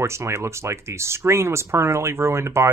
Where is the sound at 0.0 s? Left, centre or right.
Right.